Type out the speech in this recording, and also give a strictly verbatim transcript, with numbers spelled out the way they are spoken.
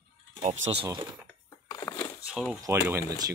없어서 서로 구하려고 했는데 지금.